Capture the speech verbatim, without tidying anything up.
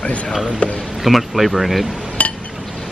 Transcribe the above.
It's hella good. So much flavor in it.